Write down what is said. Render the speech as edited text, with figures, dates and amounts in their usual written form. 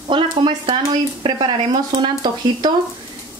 Hola, ¿cómo están? Hoy prepararemos un antojito.